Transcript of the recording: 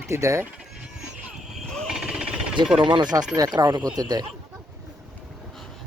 দেয়, যে কোনো মানুষ আসলে একটা অনুভূতি দেয়।